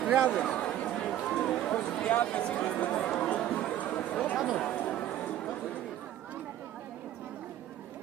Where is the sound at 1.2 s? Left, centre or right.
Centre.